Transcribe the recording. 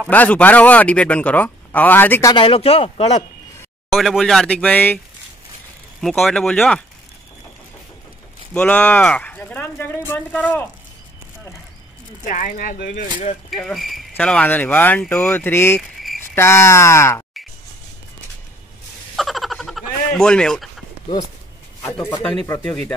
બસ ઉભા રહો, ડિબેટ બંધ કરો. હવે હાર્દિક, તાર ડાયલોગ છો કડક એટલે બોલજો. હાર્દિકભાઈ, હું કહું એટલે બોલજો. બોલો. ઝઘડામ ઝઘડી બંધ કરો. ચાઇના દોનો વિરોધ કરો. ચલો વાંધો નહીં. 1 2 3 સ્ટાર્ટ. બોલ મેં. દોસ્ત, આ તો પતંગની પ્રતિયોગિતા.